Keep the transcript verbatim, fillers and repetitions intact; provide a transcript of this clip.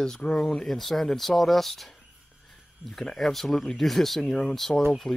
Is grown in sand and sawdust. You can absolutely do this in your own soil. Please.